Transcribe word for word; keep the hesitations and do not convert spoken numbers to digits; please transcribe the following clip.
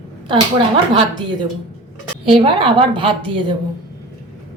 তারপর আবার ভাত দিয়ে দেবো। এবার আবার ভাত দিয়ে দেবো।